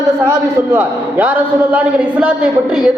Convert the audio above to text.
அந்த சஹாபி சொல்லுவார், யார் ரசூலுல்லாஹ், நீங்கள் இஸ்லாத்தை பற்றி